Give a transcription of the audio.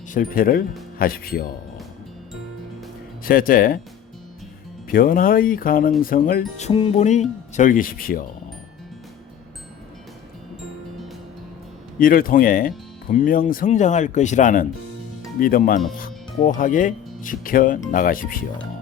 실패를 하십시오. 셋째, 변화의 가능성을 충분히 즐기십시오. 이를 통해 분명 성장할 것이라는 믿음만 확고하게 지켜나가십시오.